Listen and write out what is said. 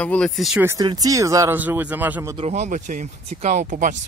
На вулиці Січових Стрільців, зараз живуть за межами Дрогобича. Їм цікаво побачити.